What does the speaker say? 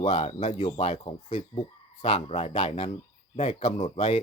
ว่านโยบายของ Facebook สร้างรายได้นั้น ได้กำหนดไว้